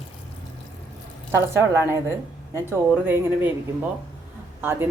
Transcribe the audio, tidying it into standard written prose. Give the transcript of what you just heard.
തിളച്ച വെള്ളമാണിത്. ഞാൻ ചോറ് ഇങ്ങനെ വേവിക്കുമ്പോൾ ആദ്യം.